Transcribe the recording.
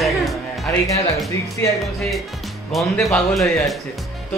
আর এইখানে দেখো ট্রিক্সি একদম সে গন্ধে পাগল হয়ে যাচ্ছে। তো।